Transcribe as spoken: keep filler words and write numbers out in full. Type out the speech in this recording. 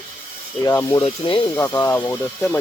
ఇక మూడు వచ్చినాయి, ఇంకొక ఒకటి వస్తే.